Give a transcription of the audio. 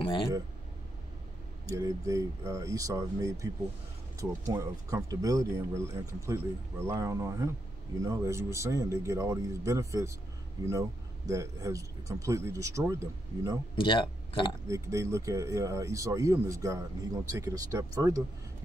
Man. Yeah. Yeah, Esau has made people to a point of comfortability and completely relying on him. You know, as you were saying, they get all these benefits, you know, that has completely destroyed them, you know? Yeah. They look at Esau Edom as God, and he's going to take it a step further.